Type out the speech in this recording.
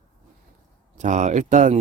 자, 일단.